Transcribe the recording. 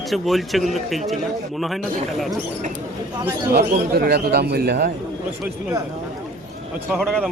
বলছে কিন্তু খেলছে না, মনে হয় না যে খেলা আছে। কবুতরের এত দাম বললে হয়? 600 টাকা দাম।